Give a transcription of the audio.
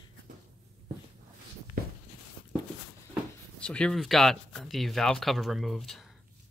So here we've got the valve cover removed.